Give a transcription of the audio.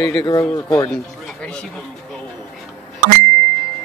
Ready to go recording. Ready, Sheba?